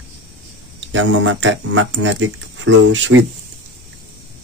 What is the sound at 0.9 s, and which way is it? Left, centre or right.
Speech, right.